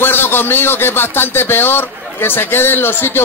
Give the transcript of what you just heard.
Acuerdo conmigo que es bastante peor que se queden los sitios.